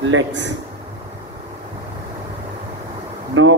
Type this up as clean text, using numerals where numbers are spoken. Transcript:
Legs. No.